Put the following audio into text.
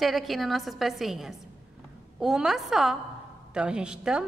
Ter aqui nas nossas pecinhas? Uma só. Então, a gente também.